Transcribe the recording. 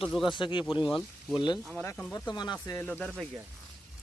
কতটুকু আছে কি পরিমাণ বললেন? আমার এখন বর্তমান আছে হলো 1.5 বিঘা।